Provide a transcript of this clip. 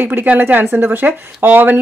പിടിക്കാനുള്ള ചാൻസ് ഉണ്ട്. പക്ഷേ ഓവനിൽ